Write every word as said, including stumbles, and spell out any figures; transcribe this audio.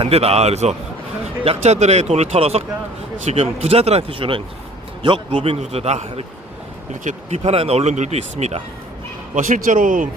반대다. 그래서 약자들의 돈을 털어서 지금 부자들한테 주는 역 로빈후드다. 이렇게 비판하는 언론들도 있습니다. 뭐 실제로.